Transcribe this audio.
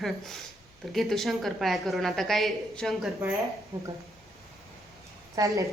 तर घेतो शंकरपाळ्या करून. आता काय शंकरपाळ्या हो का चालल्यात.